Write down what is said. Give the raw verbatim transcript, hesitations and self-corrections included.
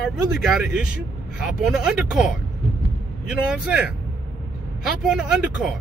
I really got an issue, hop on the undercard. You know what I'm saying? Hop on the undercard.